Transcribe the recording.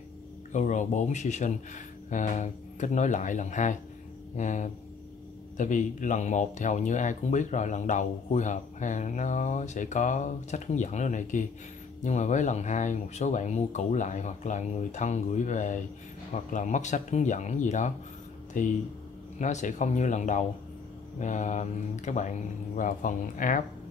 Euro 4 Season kết nối lại lần 2. Tại vì lần 1 thì hầu như ai cũng biết rồi, lần đầu khui hộp ha, nó sẽ có sách hướng dẫn rồi này kia. Nhưng mà với lần 2, một số bạn mua cũ lại hoặc là người thân gửi về hoặc là mất sách hướng dẫn gì đó thì nó sẽ không như lần đầu. Các bạn vào phần app.